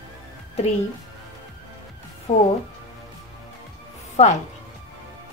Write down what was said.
3, 4, 5.